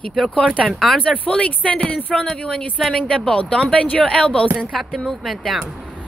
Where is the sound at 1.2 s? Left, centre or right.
Left.